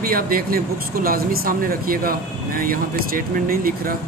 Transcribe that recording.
भी आप देख लें, बुक्स को लाजमी सामने रखिएगा, मैं यहाँ पे स्टेटमेंट नहीं लिख रहा।